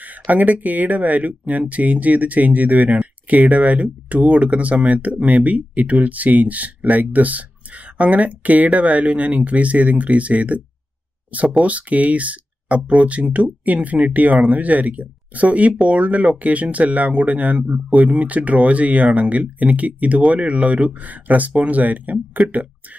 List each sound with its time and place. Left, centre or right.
0.0 s speech: right
11.6 s speech: right